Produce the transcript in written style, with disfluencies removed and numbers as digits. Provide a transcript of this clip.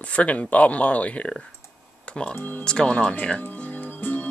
Friggin' Bob Marley here. Come on, what's going on here?